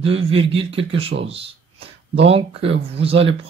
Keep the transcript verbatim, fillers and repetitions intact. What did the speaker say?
deux, quelque chose. Donc, vous allez